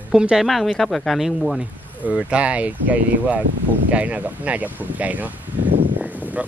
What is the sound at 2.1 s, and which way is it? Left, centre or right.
Speech, centre.